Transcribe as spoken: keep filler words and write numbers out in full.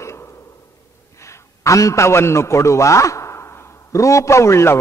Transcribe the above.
ಅಂತವನ್ನು ಕೊಡುವ ರೂಪವುಳ್ಳವಳು.